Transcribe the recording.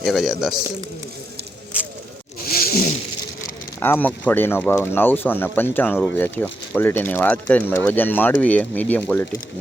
1010. આ મગફળીનો ભાવ 995 રૂપિયા થયો. ક્વોલિટીની વાત કરીને ભાઈ, વજન માંડવી એ મીડિયમ ક્વોલિટી.